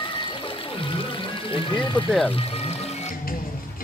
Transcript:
Vem aqui, Cutelo.